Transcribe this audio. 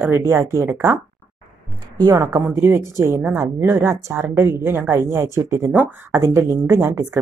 റെഡിയാക്കിയെടുക്കാം. ഈ ഉണക്കമുന്തിരി വെച്ച് ചെയ്യുന്ന നല്ലൊരു അച്ചാറിന്റെ വീഡിയോ ഞാൻ കഴിഞ്ഞ ആഴ്ച ഇട്ടിരുന്നു. അതിന്റെ ലിങ്ക് ഞാൻ